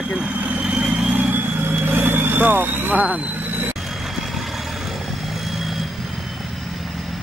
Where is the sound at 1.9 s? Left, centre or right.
Right.